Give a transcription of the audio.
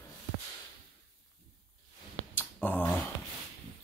Og.